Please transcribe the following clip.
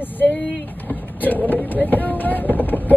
See, Tommy with the world.